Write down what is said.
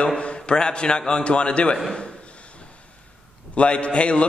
Perhaps you're not going to want to do it. Like, hey, look.